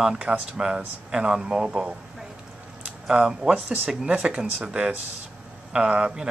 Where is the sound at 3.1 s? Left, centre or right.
Centre.